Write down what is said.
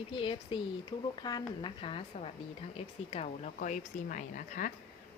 พี่ FC ทุกทุกๆท่านนะคะ สวัสดีทั้ง FC เก่าแล้วก็ FC ใหม่นะคะ